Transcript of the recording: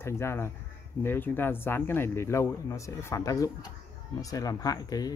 Thành ra là nếu chúng ta dán cái này để lâu ấy, nó sẽ phản tác dụng, nó sẽ làm hại cái.